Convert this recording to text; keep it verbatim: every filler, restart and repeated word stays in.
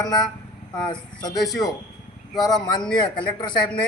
ના સદસ્યો દ્વારા માનનીય કલેક્ટર સાહેબને.